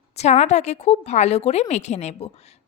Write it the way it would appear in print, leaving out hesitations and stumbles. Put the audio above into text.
ছানাটাকে খুব ভালো করে মেখে নেব।